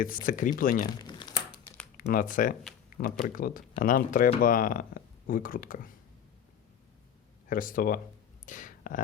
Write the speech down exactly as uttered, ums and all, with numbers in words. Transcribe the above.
Це кріплення на це, наприклад. А нам треба викрутка хрестова.